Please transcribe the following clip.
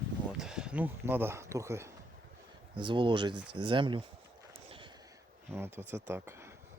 От. Ну, треба трохи зволожити землю. От, оце так.